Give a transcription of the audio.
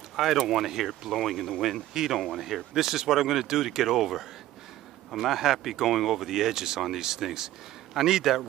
I don't want to hear it blowing in the wind. He don't want to hear it. This is what I'm going to do to get over. I'm not happy going over the edges on these things. I need that.